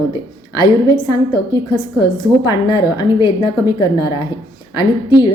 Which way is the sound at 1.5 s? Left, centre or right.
Centre.